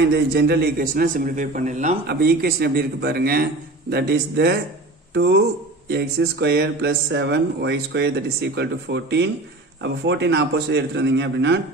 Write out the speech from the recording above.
இந்த ஜென்ரல் ஈக்குவேஷனை சிம்பிளிஃபை பண்ணிடலாம். அப்போ ஈக்குவேஷன் எப்படி இருக்கு பாருங்க. That is the 2x square plus 7y square that is equal to 14. அப்போ 14 ஆப்போசிட் எடுத்துட்டு வந்தீங்க அப்படின்னா.